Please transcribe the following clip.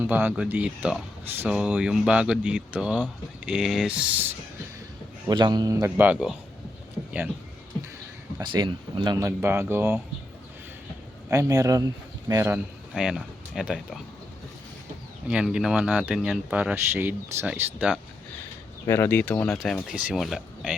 Bago dito. So, yung bago dito is walang nagbago. Yan. As in, walang nagbago. Ay, meron. Meron. Ayan na. Ito. Ayan, ginawa natin yan para shade sa isda. Pero dito muna tayo magsisimula. Ayan.